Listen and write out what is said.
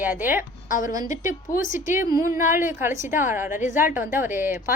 அவர் வந்துட்டு பூசிட்டு 3 நாள் கழிச்சு தான் ரிசல்ட் வந்து அவர்.